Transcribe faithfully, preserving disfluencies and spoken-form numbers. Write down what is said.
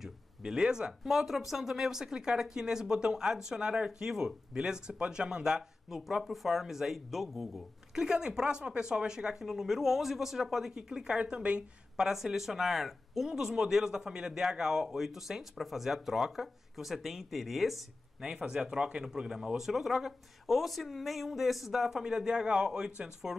Beleza? Uma outra opção também é você clicar aqui nesse botão adicionar arquivo, beleza? Que você pode já mandar no próprio Forms aí do Google. Clicando em próxima, pessoal, vai chegar aqui no número onze e você já pode aqui clicar também para selecionar um dos modelos da família D H O oitocentos para fazer a troca, que você tem interesse, né, em fazer a troca aí no programa Oscilotroca, ou se nenhum desses da família D H O oitocentos for